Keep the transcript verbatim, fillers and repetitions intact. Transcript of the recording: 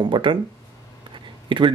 Button. It will